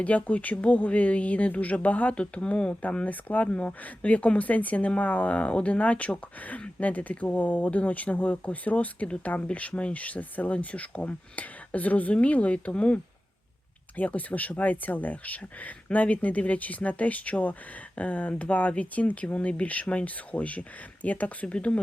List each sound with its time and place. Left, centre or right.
0.2 s speech: left
21.4 s speech: left